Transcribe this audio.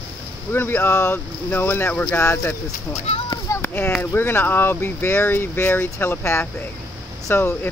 We're going to be all knowing that we're gods at this point. And we're going to all be very, very telepathic. So if